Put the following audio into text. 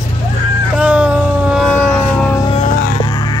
Go!